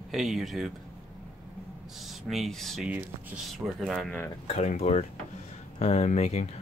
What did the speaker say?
Hey YouTube, it's me, Steve, just working on a cutting board I'm making.